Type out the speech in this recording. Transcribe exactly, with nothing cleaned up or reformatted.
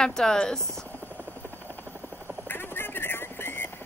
Us. I don't have an outfit.